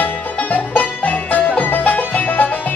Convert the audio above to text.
Stop.